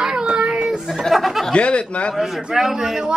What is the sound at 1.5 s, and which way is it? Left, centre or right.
Speech, left.